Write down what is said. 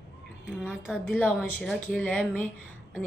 ང་ད་འདི་ལ་མ་ཞེ་དྲག་གལ་ལས་མེད། ཨ་ནི།